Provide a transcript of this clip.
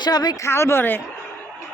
সবই খাল ভরে।